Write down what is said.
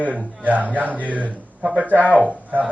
น อย่างยั่งยืน ข้าพเจ้า ข้าพ